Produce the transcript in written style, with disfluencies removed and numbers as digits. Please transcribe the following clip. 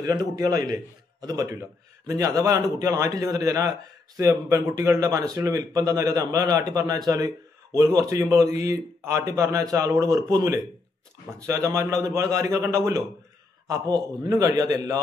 രണ്ട് കുട്ടികളായില്ലേ, അതും പറ്റില്ല. ഇനി അഥവാ രണ്ട് കുട്ടികളായിട്ടില്ലെങ്കിൽ തന്നെ ചില പെൺകുട്ടികളുടെ മനസ്സിലുള്ള വലിപ്പം എന്താണെന്ന് അറിയാതെ നമ്മളെ ആട്ടി പറഞ്ഞാൽ ഓർക്ക് കുറച്ച് കഴിയുമ്പോൾ ഈ ആട്ടി പറഞ്ഞ ആളോട് വെറുപ്പൊന്നുമില്ലേ, മനുഷ്യരാജന്മാരുണ്ടാവുന്ന ഒരുപാട് കാര്യങ്ങളൊക്കെ ഉണ്ടാവുമല്ലോ. അപ്പോൾ ഒന്നിനും കഴിയാതെ എല്ലാ